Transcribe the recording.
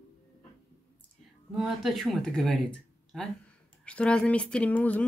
Ну, а о чем это говорит, а? Что разными стилями.